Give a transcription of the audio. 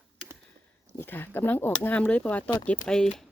นี่ค่ะกำลังออกงามเลยเพราะว่าต้อเก็บไป